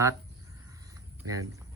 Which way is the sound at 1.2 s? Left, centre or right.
Right.